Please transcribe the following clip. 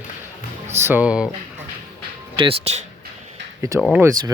So taste it always.